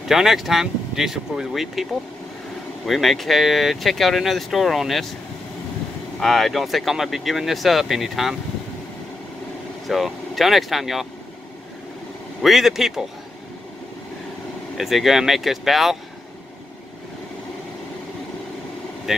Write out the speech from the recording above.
Till next time, Diesel for the We People. We may check out another store on this. I don't think I'm going to be giving this up anytime. So, till next time, y'all. We the people. Is they going to make us bow?